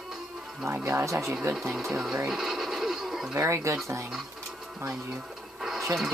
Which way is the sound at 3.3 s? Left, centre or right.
Right.